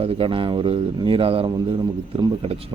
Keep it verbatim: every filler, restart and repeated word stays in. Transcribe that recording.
அதுக்கான ஒரு நீர் ஆதாரம் வந்து நமக்கு திரும்ப கிடச்சிரும்.